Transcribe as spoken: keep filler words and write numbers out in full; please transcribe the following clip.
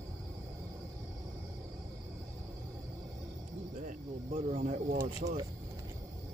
Look at that little butter on that while it's hot.